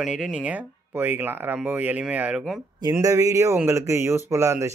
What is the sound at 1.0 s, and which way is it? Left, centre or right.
Speech, right.